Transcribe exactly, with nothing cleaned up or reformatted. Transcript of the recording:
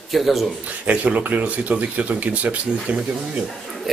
Και εργαζόμενοι. Έχει ολοκληρωθεί το δίκτυο των Κινσέπ στη Δυτική Μακεδονία;